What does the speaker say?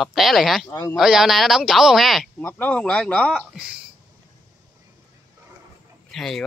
Mập té liền hả? Ừ, ở giờ này nó đóng chỗ không ha? Mập đó không lại đó. Hay quá.